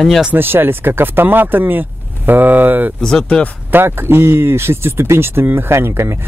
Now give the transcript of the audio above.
Они оснащались как автоматами ZF, так и шестиступенчатыми механиками.